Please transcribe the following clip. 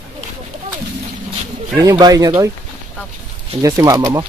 Yan yung bahay niya, Toy? Opo. Nandiyan si mama mo.